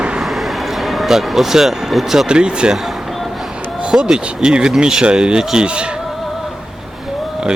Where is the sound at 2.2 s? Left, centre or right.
Right.